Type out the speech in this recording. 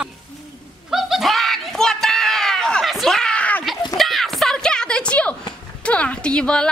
भाग पोता भाग। डार सर क्या दै छियौ टाटी वाला।